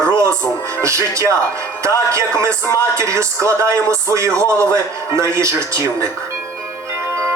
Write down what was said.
Розум, життя, так як ми з матір'ю складаємо свої голови на її жертівник.